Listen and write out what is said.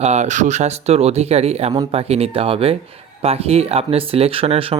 সুস্বাস্থ্যর অধিকারী এমন পাখি নিতে হবে। পাখি আপনি সিলেকশনের সময়।